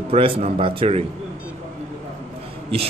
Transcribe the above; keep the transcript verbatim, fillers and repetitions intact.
Press number three. E.